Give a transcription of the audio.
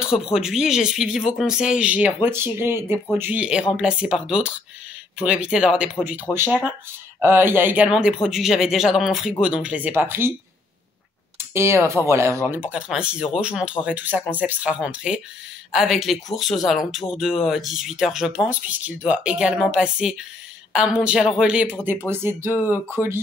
Autres produits, j'ai suivi vos conseils, j'ai retiré des produits et remplacé par d'autres pour éviter d'avoir des produits trop chers. Il y a également des produits que j'avais déjà dans mon frigo, donc je les ai pas pris. Et enfin voilà, j'en ai pour 86 euros. Je vous montrerai tout ça quand Seb sera rentré avec les courses aux alentours de 18 h, je pense, puisqu'il doit également passer à Mondial Relay pour déposer deux colis.